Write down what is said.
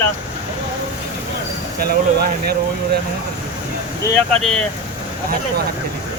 પેલા ઓલો વાહે નેરો ઓયો રે એનું શું કરશું? જે એકાદી. 800 હાથ.